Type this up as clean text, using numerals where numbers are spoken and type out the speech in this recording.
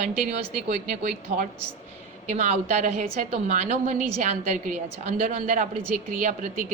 Continuously કોઈકને કોઈક thoughts એમાં આવતા રહે છે. તો માનવ મનની જે આંતરક્રિયા છે, અંદરો અંદર આપણે જે ક્રિયા પ્રતિક્રિયા.